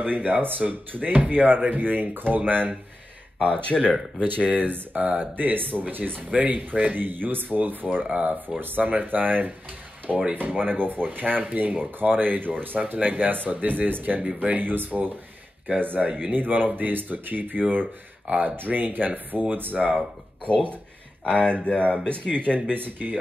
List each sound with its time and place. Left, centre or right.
0.0 s speech: right
3.5 s speech: left
4.6 s speech: right
6.3 s speech: right
8.1 s speech: right
8.5 s speech: right
14.2 s speech: right
14.6 s speech: right
16.1 s speech: right
19.8 s speech: right
21.2 s speech: left
22.7 s speech: right